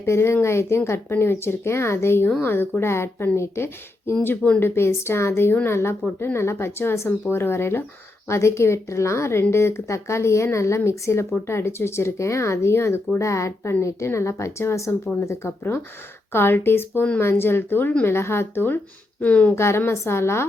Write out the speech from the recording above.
பெருவெங்காயத்தையும் cut பண்ணி வச்சுருக்கேன், அதையும் அது கூட ஆட் பண்ணிவிட்டு இஞ்சி பூண்டு பேஸ்ட்டு அதையும் நல்லா போட்டு நல்லா பச்சை வாசம் போகிற வரையிலும் வதக்கி விட்டுறலாம். 2 தக்காளியை நல்லா மிக்சியில் போட்டு அடித்து வச்சுருக்கேன், அதையும் அது கூட ஆட் பண்ணிவிட்டு நல்லா பச்சை வாசம் போனதுக்கப்புறம் 1/4 டீஸ்பூன் மஞ்சள் தூள், மிளகாத்தூள், கரம் மசாலா.